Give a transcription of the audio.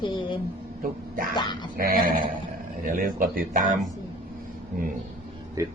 คืน ทุกจ้า อย่าลืมกดติดตาม ติด